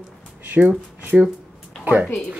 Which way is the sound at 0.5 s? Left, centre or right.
Right.